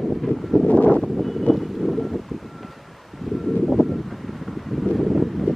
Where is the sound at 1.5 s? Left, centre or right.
Centre.